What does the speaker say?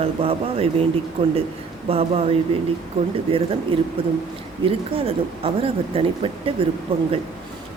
பாபாவை வேண்டிக் கொண்டு விரதம் இருப்பதும் இருக்காததும் அவரவர் தனிப்பட்ட விருப்பங்கள்.